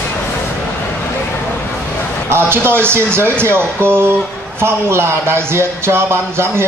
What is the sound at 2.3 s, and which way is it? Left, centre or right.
Speech, right.